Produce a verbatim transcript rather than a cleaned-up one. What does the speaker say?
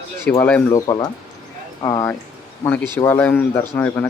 శివాలయం లోపల. మనకి శివాలయం దర్శనం అయిపోయినాక.